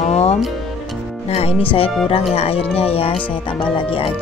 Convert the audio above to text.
Nah, ini saya kurang ya airnya ya, saya tambah lagi aja.